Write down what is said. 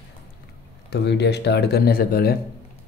तो video start करने से पहले।